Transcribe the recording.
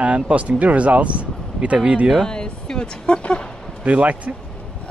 And posting the results with a video. Nice. Cute. Do you like it?